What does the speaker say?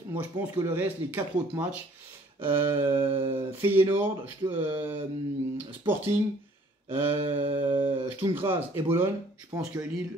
Moi, je pense que le reste, les 4 autres matchs, Feyenoord, Sporting, Sturm Graz et Bologne, je pense que Lille